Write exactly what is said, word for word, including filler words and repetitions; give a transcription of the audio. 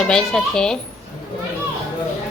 ভাইয়ের সাথে।